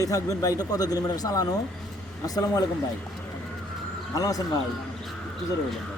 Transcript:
থাকবেন। বাইকটা কত কিলোমিটার চালানো? আসসালামু আলাইকুম ভাই, ভালো আছেন ভাই? একটু জোরে বলেন ভাই।